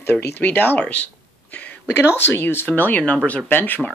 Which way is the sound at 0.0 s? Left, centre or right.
Left.